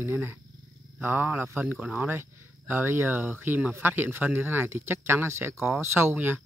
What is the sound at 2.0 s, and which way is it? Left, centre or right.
Speech, right.